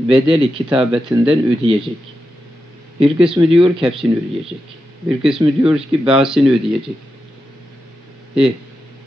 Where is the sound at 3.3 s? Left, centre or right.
Centre.